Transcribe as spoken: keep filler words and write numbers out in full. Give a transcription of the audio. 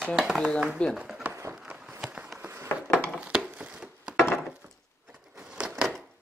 Siempre llegan bien.